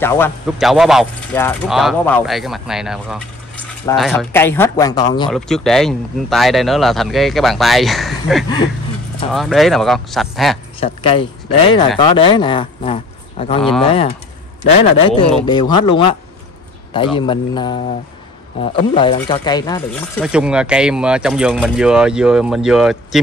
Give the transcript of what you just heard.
Chậu anh. Rút chậu bó bầu. Dạ, rút chậu bó bầu. Đây cái mặt này nè bà con. Là sạch cây hết hoàn toàn nha. Hồi lúc trước để tay đây nữa là thành cái bàn tay. Đó, đế nè bà con, sạch ha. Sạch cây. Đế là có đế nè, nè. Bà con nhìn đế nè. Đế là đế đều hết luôn á. Tại vì mình úm lại làm cho cây nó đừng mất sức. Nói chung cây mà trong vườn mình vừa chiêm.